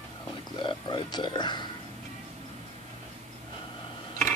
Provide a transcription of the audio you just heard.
Like that right there.